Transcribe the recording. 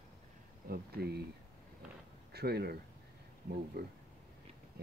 Of the trailer mover.